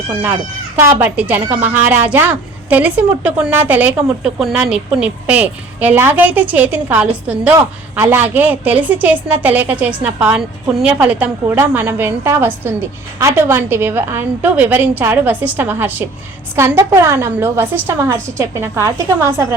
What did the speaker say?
ముట్టుకున్నాడు. కాబట్టి జనక మహారాజా, తెలిసి ముట్టుకున్నా తెలియక ముట్టుకున్నా నిప్పు నిప్పే. ఎలాగైతే చేతిని కాలుస్తుందో అలాగే తెలిసి చేసిన తెలియక చేసిన పుణ్య ఫలితం కూడా మన వెంట వస్తుంది. అటువంటి అంటూ వివరించాడు వశిష్ఠ మహర్షి. స్కంద పురాణంలో వశిష్ఠ మహర్షి చెప్పిన కార్తీక మాస.